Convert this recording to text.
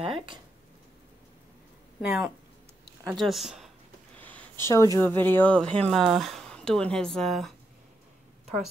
Back. Now, I just showed you a video of him doing his personal.